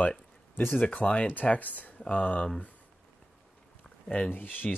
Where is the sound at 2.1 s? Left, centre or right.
Left.